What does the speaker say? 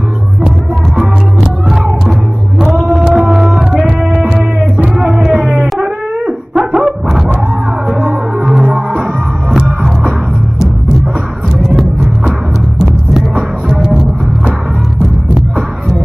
オーケー、終了です。スタート。